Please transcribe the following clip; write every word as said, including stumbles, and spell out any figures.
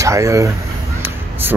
Teil. So.